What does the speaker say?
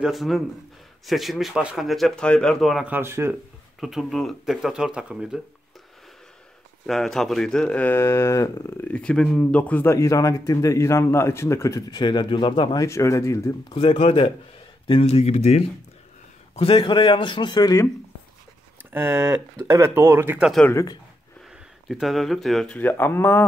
Medyasının seçilmiş Başkan Recep Tayyip Erdoğan'a karşı tutunduğu diktatör takımıydı. Yani tavırıydı. 2009'da İran'a gittiğimde İran'la için de kötü şeyler diyorlardı ama hiç öyle değildi. Kuzey Kore de denildiği gibi değil. Kuzey Kore yalnız şunu söyleyeyim. Evet doğru, diktatörlük. Diktatörlük de örtülüyor ama.